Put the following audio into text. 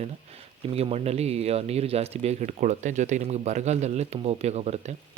ನಿಮಗೆ ಮಣ್ಣಲ್ಲಿ ನೀರು ಜಾಸ್ತಿ ಬೇಗ ಹಿಡ್ಕೊಳ್ಳುತ್ತೆ. ಜೊತೆಗೆ ನಿಮಗೆ ಬರಗಾಲದಲ್ಲಿ ತುಂಬ ಉಪಯೋಗ ಬರುತ್ತೆ.